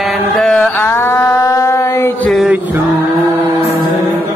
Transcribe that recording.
的爱之处。